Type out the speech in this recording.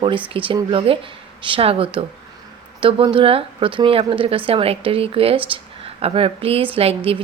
পরিস kitchen ব্লগে স্বাগত। তো বন্ধুরা, প্রথমেই আপনাদের কাছে আমার একটা রিকোয়েস্ট, আপনারা প্লিজ লাইক দিয়ে।